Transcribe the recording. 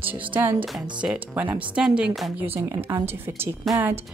To stand and sit. When I'm standing, I'm using an anti-fatigue mat.